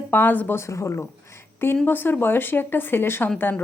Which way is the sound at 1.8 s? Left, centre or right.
Left.